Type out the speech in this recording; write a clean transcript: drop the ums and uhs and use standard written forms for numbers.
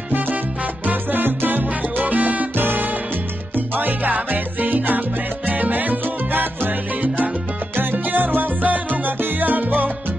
Puede ser que entremos en negocio. Oiga, vecina, présteme su cazuelita, que quiero hacer un ajiaco.